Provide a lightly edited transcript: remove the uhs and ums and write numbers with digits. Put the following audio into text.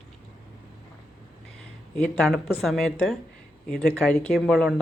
ഈ തണുപ്പ് സമയത്ത് ഇത് കഴിക്കുമ്പോൾ.